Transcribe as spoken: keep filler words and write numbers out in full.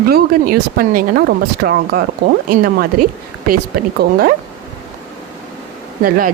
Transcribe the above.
Glue gun use பண்ணிங்கன்னா ரொம்ப ஸ்ட்ராங்காக இருக்கும். இந்த மாதிரி பேஸ்ட் பண்ணிக்கோங்க. நல்லா.